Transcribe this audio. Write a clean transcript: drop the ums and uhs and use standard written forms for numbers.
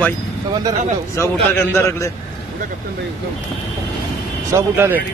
भाई। सब अंदर रख दो। सब उठा के अंदर रख दे। सब उठा ले।